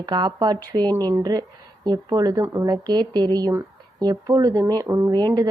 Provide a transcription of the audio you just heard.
காப்பாற்றுவேன் என்று எப்பொழுதும் உனக்கே தெரியும். எப்பொழுதுமே உன் வேண்டுதல்.